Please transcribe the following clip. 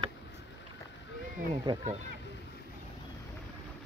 Vamos pra cá.